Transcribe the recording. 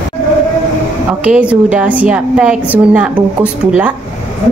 Okey, Zu dah siap pack, Zu nak bungkus pula.